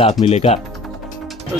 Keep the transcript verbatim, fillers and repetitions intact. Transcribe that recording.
लाभ मिलेगा।